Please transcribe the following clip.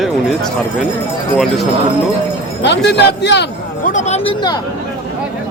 উনি ছাড়বেন। কোয়ালিটি সম্পূর্ণ। বান্দিন না, তিয়ান ওটা বান্দিন না।